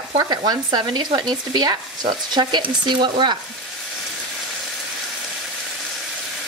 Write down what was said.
Pork at 170 is what it needs to be at. So let's check it and see what we're at.